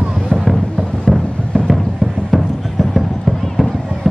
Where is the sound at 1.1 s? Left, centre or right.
Centre.